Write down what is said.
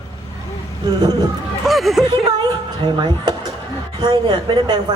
ใช่ไหม ใช่ไหม ใช่เนี่ย ไม่ได้แปรงฟัน